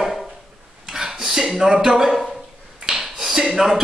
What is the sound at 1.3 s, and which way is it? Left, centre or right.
Speech, centre.